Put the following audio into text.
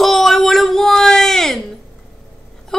I would have won! I